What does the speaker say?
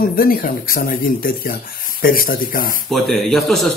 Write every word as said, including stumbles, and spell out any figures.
Δεν είχαν ξαναγίνει τέτοια περιστατικά. Ποτέ. Γι' αυτό σας